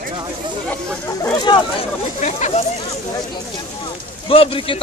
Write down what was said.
Добрики.